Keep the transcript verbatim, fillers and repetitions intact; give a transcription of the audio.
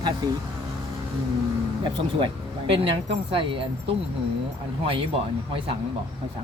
ทาสี อืม แบบทรงสวย เป็นหยังต้องใส่อันตุ้มหูอันหอยบ่อันหอยสังบ่ หอยสัง